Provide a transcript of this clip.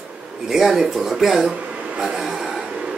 Ilegales, fue golpeado para